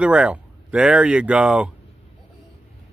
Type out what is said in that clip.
The rail. There you go.